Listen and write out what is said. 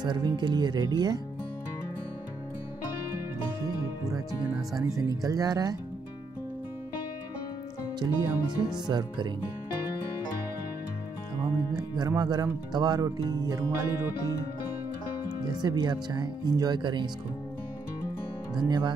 Serving के लिए ready है। देखिए ये पूरा चिकन आसानी से निकल जा रहा है। अब चलिए हम इसे सर्व करेंगे। अब हम इसमें गर्मा गर्म तवा रोटी या रुमाली रोटी, जैसे भी आप चाहें, इंजॉय करें इसको। धन्यवाद।